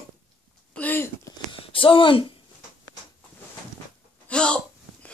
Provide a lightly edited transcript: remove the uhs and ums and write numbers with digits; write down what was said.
Please, someone, help.